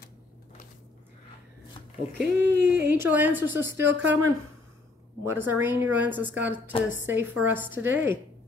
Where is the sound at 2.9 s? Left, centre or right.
Centre.